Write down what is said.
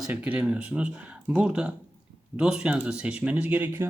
Giremiyorsunuz. Burada dosyanızı seçmeniz gerekiyor.